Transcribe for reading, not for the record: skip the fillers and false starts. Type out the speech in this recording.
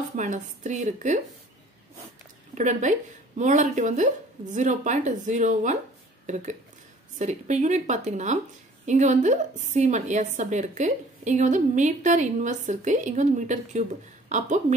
-3 இருக்கு, divided by molarity வந்து 0.01 இருக்கு. சரி, இப்போ யூனிட் பார்த்தீங்கன்னா இங்கே வந்து சீமன் எஸ் அப்படி இருக்கு, இங்கே வந்து மீட்டர் இன்வெர்ஸ் இருக்கு, இங்கே வந்து மீட்டர் கியூப். அப்போ